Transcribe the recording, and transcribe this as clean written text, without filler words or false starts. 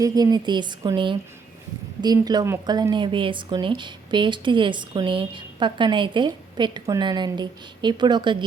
గిన్నె తీసుకుని దీంట్లో ముక్కలు అనేవి వేసుకుని పేస్ట్ చేసుకుని పక్కనైతే పెట్టుకున్నానండి. ఇప్పుడు ఒక.